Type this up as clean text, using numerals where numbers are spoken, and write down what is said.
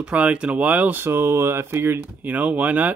Product in a while, so I figured, you know, why not?